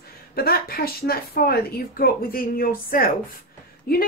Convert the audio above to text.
But that passion, that fire that you've got within yourself, you need.